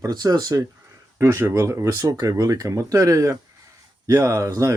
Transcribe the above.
Процеси, дуже висока і велика матерія. Я знаю.